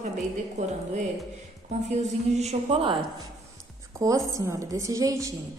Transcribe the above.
Acabei decorando ele com fiozinhos de chocolate. Ficou assim, olha, desse jeitinho.